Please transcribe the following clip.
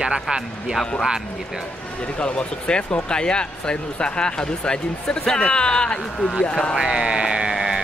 Bicarakan di Al-Quran gitu. Jadi kalau mau sukses, mau kaya, selain usaha harus rajin sedekah. Itu dia. Keren.